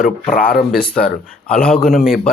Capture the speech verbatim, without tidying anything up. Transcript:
ప్రారంభిస్తారు. అలాగున మీ.